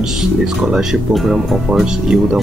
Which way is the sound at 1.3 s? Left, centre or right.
Centre.